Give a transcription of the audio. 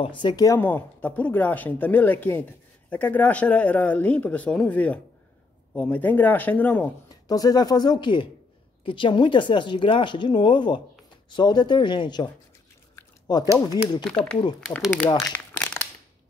Ó, sequei a mão, tá puro graxa ainda, tá melequenta. É que a graxa era limpa, pessoal, não vê, ó. Ó, mas tem graxa ainda na mão. Então vocês vão fazer o quê? Porque tinha muito excesso de graxa, de novo, ó. Só o detergente, ó. Ó, até o vidro aqui tá puro graxa.